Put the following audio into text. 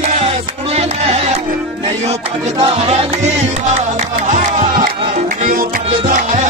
लै, सुन लै, नेईं ओ भजदा अली वाला, नेईं ओ भजदा।